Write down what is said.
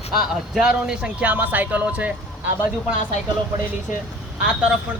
આ હજારોની સંખ્યામાં સાયકલો છે. આ બાજુ પણ આ સાયકલો પડેલી છે, આ તરફ પણ.